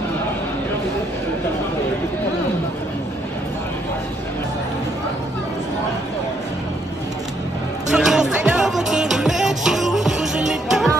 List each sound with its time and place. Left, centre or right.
7.9 s music: centre